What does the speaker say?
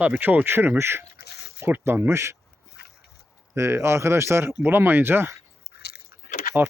Tabii çoğu çürümüş, kurtlanmış. Arkadaşlar bulamayınca artık.